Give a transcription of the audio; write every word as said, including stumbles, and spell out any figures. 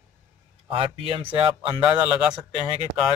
R P M से आप अंदाज़ा लगा सकते हैं कि कार।